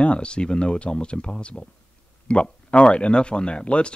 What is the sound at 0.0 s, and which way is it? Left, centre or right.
Speech, left.